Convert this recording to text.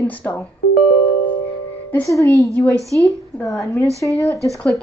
Install. This is the UAC, the administrator. Just click